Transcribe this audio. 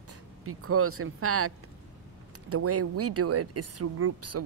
Because in fact, the way we do it is through groups of